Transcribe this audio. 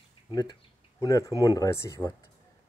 mit 135 Watt.